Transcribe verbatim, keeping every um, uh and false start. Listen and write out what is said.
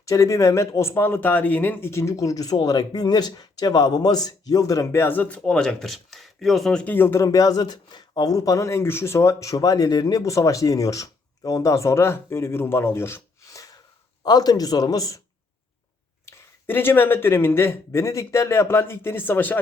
Çelebi Mehmet Osmanlı tarihinin ikinci kurucusu olarak bilinir. Cevabımız Yıldırım Beyazıt olacaktır. Biliyorsunuz ki Yıldırım Beyazıt Avrupa'nın en güçlü şövalyelerini bu savaşta yeniyor. Ve ondan sonra böyle bir unvan alıyor. Altıncı sorumuz. Birinci Mehmet döneminde Venediklerle yapılan ilk deniz savaşı.